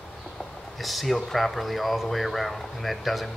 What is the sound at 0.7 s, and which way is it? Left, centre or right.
Speech, centre.